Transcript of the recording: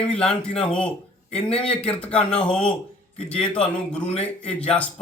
وی لعنتی نہ ہو، اینے وی کرتگھن نہ ہووو کہ جے تہانوں گرو نے ایہہ جس۔